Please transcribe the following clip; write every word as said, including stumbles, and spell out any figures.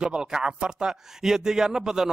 Gobolka Canfarta iyo deegaano badan.